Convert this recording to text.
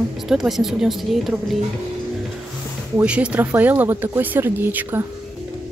Стоит 899 рублей. Ой, еще есть Рафаэлло, вот такое сердечко.